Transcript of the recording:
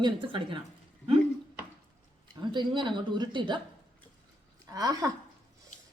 ഇങ്ങനെ കടിക്കണം. എന്നിട്ട് ഇങ്ങനെ അങ്ങോട്ട് ഉരുട്ടിയിട്ട് ആഹാ.